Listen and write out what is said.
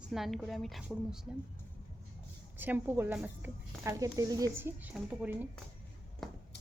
স্নান করে আমি ঠাকুর মুছলাম, শ্যাম্পু করলাম আজকে, কালকে তেল দিয়েছি, শ্যাম্পু করিনি।